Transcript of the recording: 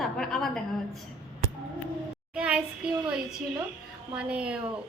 তারপর আবার দেখা হচ্ছে। আইসক্রিম হয়েছিল, মানে।